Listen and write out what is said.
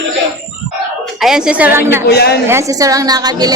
Ayan si Sir ang nakabili.